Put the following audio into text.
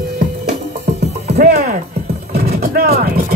10, 9.